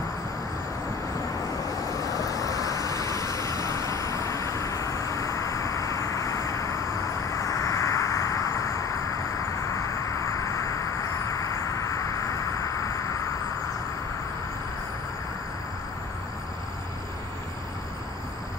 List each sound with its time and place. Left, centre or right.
1.7 s vehicle: left